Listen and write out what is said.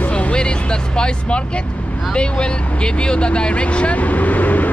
So where is the spice market? They will give you the direction.